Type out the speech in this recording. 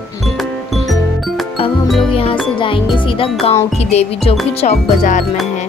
अब हम लोग यहाँ से जाएंगे सीधा गांव की देवी, जो कि चौक बाजार में है।